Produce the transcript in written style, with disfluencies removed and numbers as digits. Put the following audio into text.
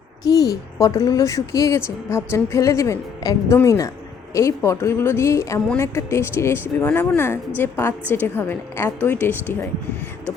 কি পটলগুলো শুকিয়ে গেছে ভাবছেন ফেলে দিবেন? একদমই না। এই পটলগুলো দিয়েই এমন একটা টেস্টি রেসিপি বানাবো না যে পাত চেটে খাবেন, এতই টেস্টি হয়। তো।